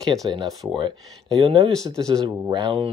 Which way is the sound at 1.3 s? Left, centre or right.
Right.